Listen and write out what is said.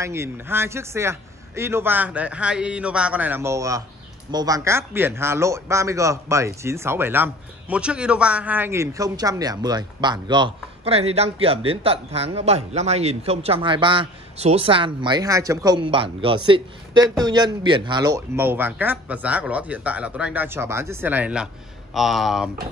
2002 chiếc xe Innova đấy, hai Innova, con này là màu vàng cát, biển Hà Nội 30G 79675. Một chiếc Innova 2010 bản G. Con này thì đăng kiểm đến tận tháng 7 năm 2023, số sàn, máy 2.0, bản G xịn, tên tư nhân, biển Hà Nội, màu vàng cát. Và giá của nó thì hiện tại là Tuấn Anh đang chào bán chiếc xe này là